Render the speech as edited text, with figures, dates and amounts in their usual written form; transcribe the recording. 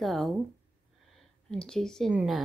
Go. And she's in